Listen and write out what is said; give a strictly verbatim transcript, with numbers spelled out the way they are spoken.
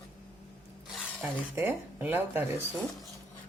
આ રીતે હલાવતા રહેશું.